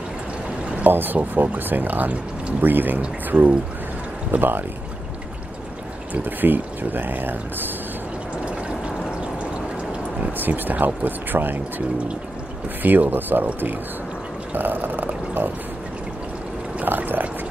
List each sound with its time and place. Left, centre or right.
0.8 s speech: right
4.3 s speech: right
6.1 s speech: right
8.5 s a sound: right
10.3 s speech: right
12.8 s speech: right
14.5 s a sound: right
16.8 s pour: right